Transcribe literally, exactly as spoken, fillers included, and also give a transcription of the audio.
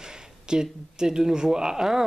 qui était de nouveau à un.